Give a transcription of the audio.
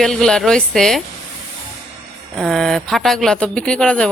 বেলগুলা রয়েছে, ফাটাগুলা তো বিক্রি করা যাবে।